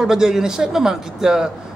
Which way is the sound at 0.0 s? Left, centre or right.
Centre.